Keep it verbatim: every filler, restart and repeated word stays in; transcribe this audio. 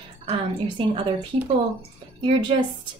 Um, you're seeing other people. You're just